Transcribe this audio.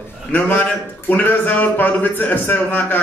Normálně Univerzál Pardubice FC rovná.